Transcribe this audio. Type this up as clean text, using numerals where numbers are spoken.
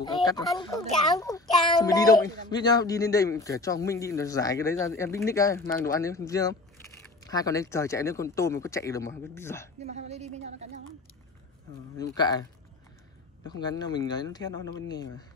Cắt. Ăn cục tràng, cục tràng. Mình đi đâu biết nhá, đi lên đây mình kể cho Minh đi nó giải cái đấy ra em picnic ấy, mang đồ ăn đến riêng không? Hai con đấy trời chạy đến con tôm mình có chạy được mà bây giờ. Nhưng mà hai con đấy đi với nhau nó cắn nhau lắm. Nhưng kệ. Nó không gắn cho mình đấy, nó thét nó vẫn nghe mà.